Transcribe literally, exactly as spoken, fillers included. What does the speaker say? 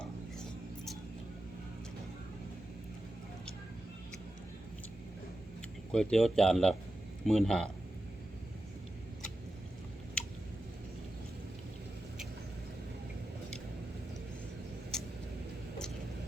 ก๋วยเตี๋ยวจานละหมื่นห้า.